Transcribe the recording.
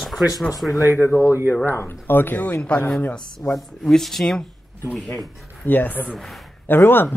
Christmas related all year round. Okay. You in Panionios, which team do we hate? Yes. Everyone. Everyone.